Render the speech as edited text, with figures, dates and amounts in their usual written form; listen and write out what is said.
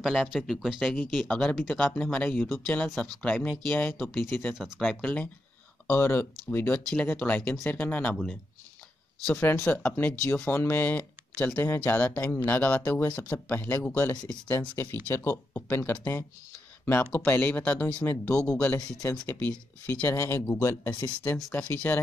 पहले आपसे एक रिक्वेस्ट रहेगी कि अगर अभी तक आपने हमारा YouTube channel subscribe नहीं किया है तो प्लीज़ इसे सब्सक्राइब कर लें और वीडियो अच्छी लगे तो like and share करना ना भूलें। सो फ्रेंड्स, अपने जियो फ़ोन में चलते हैं, ज़्यादा टाइम ना गवाते हुए सबसे पहले गूगल असिस्टेंस के फीचर को ओपन करते हैं। मैं आपको पहले ही बता दूं, इसमें दो गूगल असिस्टेंस के फीचर हैं। एक गूगल असिस्टेंस का फीचर है।